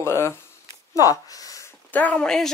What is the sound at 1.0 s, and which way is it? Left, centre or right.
Speech, left.